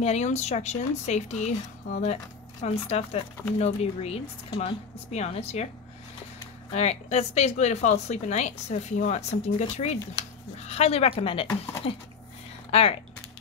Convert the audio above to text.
Manual instructions, safety, all that fun stuff that nobody reads. Come on, let's be honest here. Alright, that's basically to fall asleep at night, so if you want something good to read, highly recommend it. Alright.